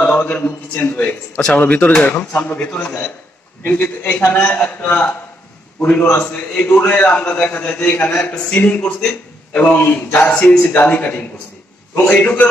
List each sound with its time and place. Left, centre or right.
0.0 s a man's voice: left